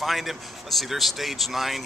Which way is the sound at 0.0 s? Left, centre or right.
Centre.